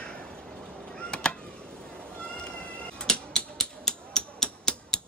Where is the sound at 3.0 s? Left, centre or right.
Centre.